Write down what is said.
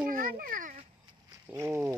โอ้